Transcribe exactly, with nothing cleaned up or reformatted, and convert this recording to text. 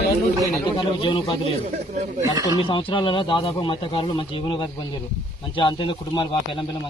మత్స్యకారులకు జీవనోపాధి లేదు. గత తొమ్మిది సంవత్సరాలలో దాదాపు మత్స్యకారులు మంచి జీవనోపాధి పొందారు. మంచిగా అంతే కుటుంబాలు బాగా పిల్లం పిల్లం.